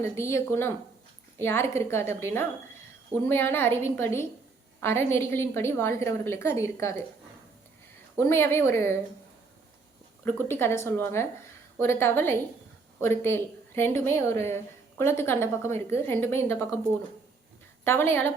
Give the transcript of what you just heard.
அந்த தீய குணம் யாருக்கு இருக்காது அப்படின்னா, உண்மையான அறிவின்படி அறநெறிகளின்படி வாழ்கிறவர்களுக்கு அது இருக்காது. உண்மையாகவே ஒரு ஒரு குட்டி கதை சொல்லுவாங்க. ஒரு தவளை, ஒரு தேள் ரெண்டுமே ஒரு குளத்துக்கு அந்த பக்கம் இருக்குது, ரெண்டுமே இந்த பக்கம் போகணும். தவளையால்.